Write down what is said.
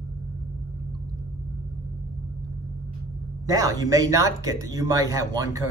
Now, you may not get that. You might have one